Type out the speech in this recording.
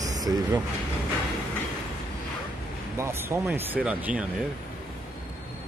Sei, viu? Dá só uma enceradinha nele.